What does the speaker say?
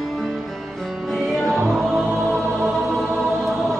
May all.